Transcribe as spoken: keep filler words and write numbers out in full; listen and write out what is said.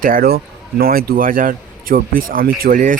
তেরো নয় দু হাজার চব্বিশ আমি চলে।